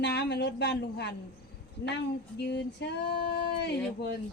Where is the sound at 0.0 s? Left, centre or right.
Left.